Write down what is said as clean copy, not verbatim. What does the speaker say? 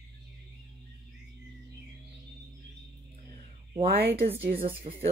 Why does Jesus fulfill